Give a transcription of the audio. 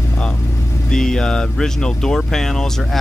The original door panels are